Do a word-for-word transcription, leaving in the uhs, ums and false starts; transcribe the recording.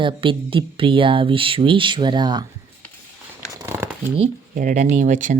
ಪೆದ್ದಿಪ್ರಿಯ ವಿಶ್ವೇಶ್ವರ. ಈ ಎರಡನೇ ವಚನ.